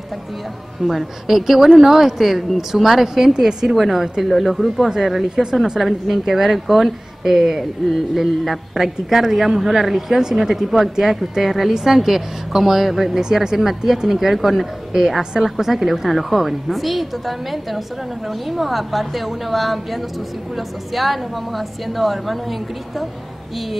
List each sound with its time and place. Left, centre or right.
0.9 s a woman's voice: centre
3.7 s a woman's voice: centre
5.3 s speech: right
5.8 s a woman's voice: centre